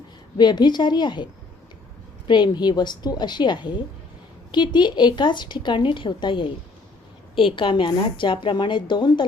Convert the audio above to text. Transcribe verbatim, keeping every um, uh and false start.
व्यभिचारी आहे. प्रेम ही वस्तू अशी आहे की ती एकाच ठिकाणी ठेवता येईल. एका म्यानात ज्याप्रमाणे दोन.